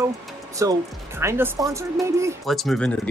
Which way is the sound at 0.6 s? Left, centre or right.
Centre.